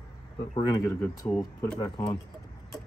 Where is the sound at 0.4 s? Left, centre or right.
Centre.